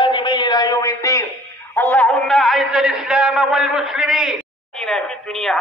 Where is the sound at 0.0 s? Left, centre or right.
Centre.